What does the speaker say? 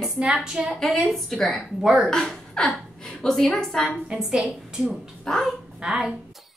Snapchat, and Instagram. Word. We'll see you next time. And stay tuned. Bye. Bye.